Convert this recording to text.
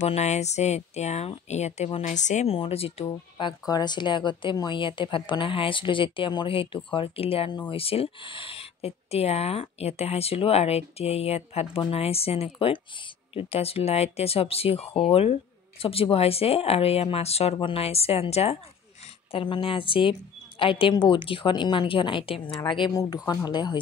বনাই আছে এতিয়া, ইয়াতে বনাইছে। মোৰ যিটো পাকঘৰ আছিলে আগতে, মই ইয়াতে ভাত বনাই খাই আছিলোঁ। যেতিয়া মোৰ সেইটো ঘৰ ক্লিয়াৰ নহৈছিল, তেতিয়া ইয়াতে খাইছিলোঁ। আৰু এতিয়া ইয়াত ভাত বনাই আছে এনেকৈ দুটা চোলা। এতিয়া চব্জি হ'ল, চব্জি বহাইছে আৰু এয়া মাছৰ বনাইছে আঞ্জা। তাৰমানে আজি আইটেম বহুতকেইখন, ইমানকেইখন আইটেম নালাগে মোক, দুখন হ'লে হৈ।